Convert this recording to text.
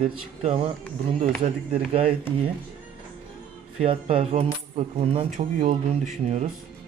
Çıktı ama bunun da özellikleri gayet iyi. Fiyat performans bakımından çok iyi olduğunu düşünüyoruz.